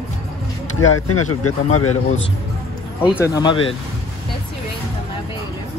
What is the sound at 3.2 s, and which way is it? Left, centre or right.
Speech, centre.